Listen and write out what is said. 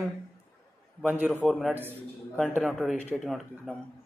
104 minutes. Country United States, United Kingdom.